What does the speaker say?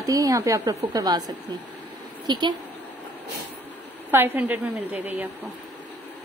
है, यहाँ पे आप रफू करवा सकती हैं, ठीक है। 500 में मिल जाएगा ये आपको।